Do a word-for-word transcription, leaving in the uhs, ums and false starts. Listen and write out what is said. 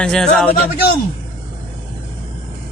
Ang sinasahod yan. Jom!